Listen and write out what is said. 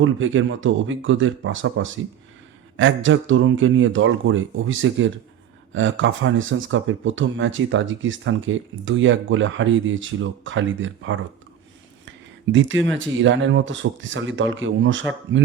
ভেকের মতো অভিজ্ঞদের পাশাপাশি একঝাঁক তরুণকে নিয়ে দল গড়ে অভিষেকের কাফা নেশনস কাপের প্রথম ম্যাচেই তাজিকিস্তানকে 2-1 গোলে হারিয়ে দিয়েছিল খালিদের ভারত। দ্বিতীয় ম্যাচে ইরানের মতো শক্তিশালী দলকে 59 মিনিট।